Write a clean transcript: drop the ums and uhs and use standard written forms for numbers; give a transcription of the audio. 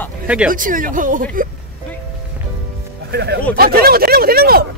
해결. 놓치면 욕하고. 아, 되는 거, 되는 거, 되는 거.